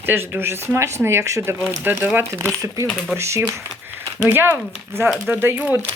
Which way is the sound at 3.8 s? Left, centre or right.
Right.